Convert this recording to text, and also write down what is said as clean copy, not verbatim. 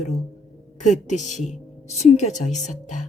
그 뜻이 숨겨져 있었다.